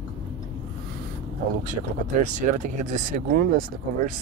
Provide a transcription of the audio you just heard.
O Lucas já colocou a terceira, vai ter que reduzir segunda antes da conversão.